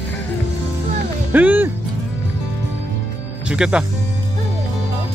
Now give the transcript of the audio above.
죽겠다.